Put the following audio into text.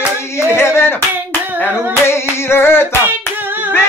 Made heaven and who made earth. Been